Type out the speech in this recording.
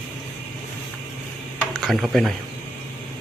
คั้นเข้าไปหน่อย